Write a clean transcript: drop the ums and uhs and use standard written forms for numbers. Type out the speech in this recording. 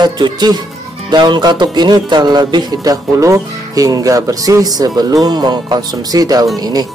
Cuci daun katuk ini terlebih dahulu hingga bersih sebelum mengkonsumsi daun ini.